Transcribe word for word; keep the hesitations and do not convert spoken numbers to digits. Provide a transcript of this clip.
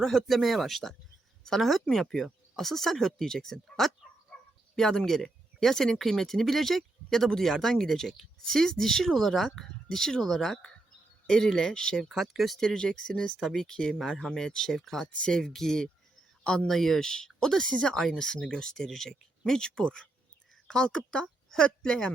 Hötlemeye başlar. Sana höt mü yapıyor? Asıl sen hötleyeceksin. Höt! Bir adım geri. Ya senin kıymetini bilecek ya da bu diyardan gidecek. Siz dişil olarak, dişil olarak erile şefkat göstereceksiniz. Tabii ki merhamet, şefkat, sevgi, anlayış. O da size aynısını gösterecek. Mecbur. Kalkıp da hötleyemez.